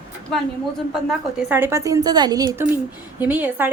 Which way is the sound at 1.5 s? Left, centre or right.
Centre.